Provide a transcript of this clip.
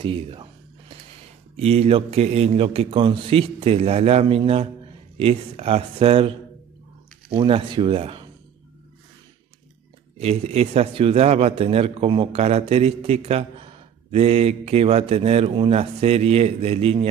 Y en lo que consiste la lámina es hacer una ciudad. Esa ciudad va a tener como característica de que va a tener una serie de líneas.